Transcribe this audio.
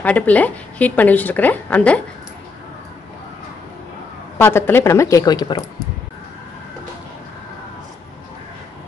அடுப்பில் ஹீட் பண்ணி வச்சுருக்கிற அந்த பாத்திரத்தில் இப்போ நம்ம கேக் வைக்க போகிறோம்.